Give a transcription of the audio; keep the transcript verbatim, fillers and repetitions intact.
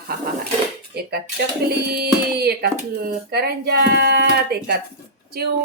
हा हा एकात चकली, एकात करंजात, एकात चिव.